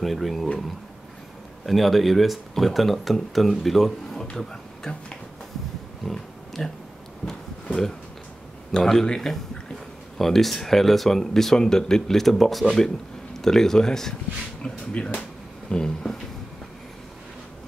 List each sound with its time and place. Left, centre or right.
0.0 s speech: centre
1.7 s speech: centre
4.4 s a sound: centre
6.0 s speech: centre
8.7 s speech: centre